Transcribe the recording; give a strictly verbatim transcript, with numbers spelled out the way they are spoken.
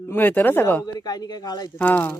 मिळतं ना सगळं. वगैरे काय नाही काय घालायचं. हा.